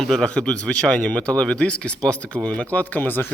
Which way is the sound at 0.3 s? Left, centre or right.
Centre.